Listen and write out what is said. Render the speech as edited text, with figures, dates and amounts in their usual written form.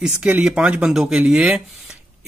इसके लिए 5 बंदों के लिए।